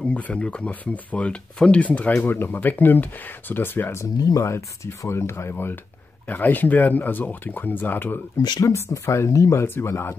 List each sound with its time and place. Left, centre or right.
0.0 s speech: centre
4.2 s speech: left
4.5 s speech: left
8.4 s speech: left
8.6 s speech: left